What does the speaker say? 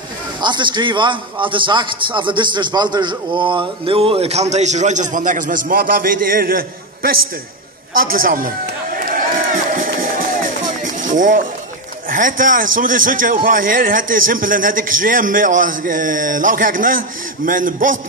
Alt er skrivað, alt er sagt, allir dystir eru spældir, og nú kann tað ikki roykjast upp á nakran sum helst máta. Vit eru bestir, allir saman. Og hetta, sum tit síggja upp á her, hetta er simpelthen, hetta er kremið á lagkakuni, men botn